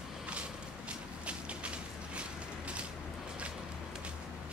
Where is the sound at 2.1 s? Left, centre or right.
Right.